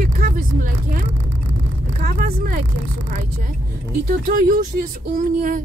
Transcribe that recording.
Kawy z mlekiem. Kawa z mlekiem, słuchajcie. I to już jest u mnie.